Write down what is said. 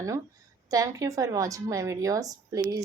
Thank you for watching my videos. Please.